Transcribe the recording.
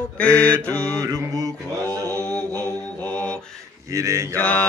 Pe tu rumbuka, ire ndja.